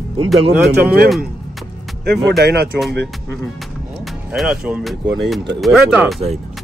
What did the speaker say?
Umjango Na cha muhimu. Hii food haina chumvi. Haina chumvi. Niko na hii Weta. Wewe side.